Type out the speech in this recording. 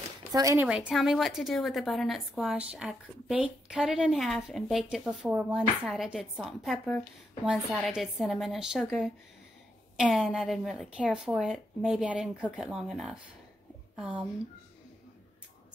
So anyway, tell me what to do with the butternut squash. I cut it in half and baked it before. One side I did salt and pepper. One side I did cinnamon and sugar. And I didn't really care for it. Maybe I didn't cook it long enough.